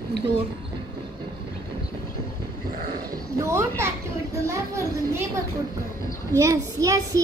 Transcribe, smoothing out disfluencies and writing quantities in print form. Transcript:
Door. Don't activate the lever, the neighbor could come. Yes.